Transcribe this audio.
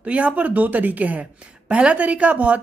तो यहाँ पर दो तरीके हैं। पहला तरीका बहुत